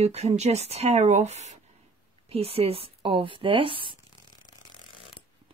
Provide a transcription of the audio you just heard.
You can just tear off pieces of this.